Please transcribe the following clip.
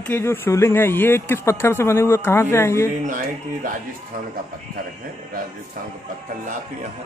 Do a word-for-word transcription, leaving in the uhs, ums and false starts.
के जो शिवलिंग है ये किस पत्थर से बने हुए, कहाँ से आए ये? ग्रेनाइट राजस्थान का पत्थर है। राजस्थान का पत्थर ला के यहाँ।